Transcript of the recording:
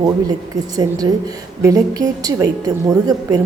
கோவிலுக்கு சென்று விளக்கேற்றி வைத்து முருகப்பெருமான்.